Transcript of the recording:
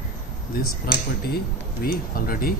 This property we already